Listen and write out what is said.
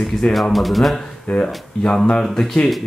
8'de yer almadığını, yanlardaki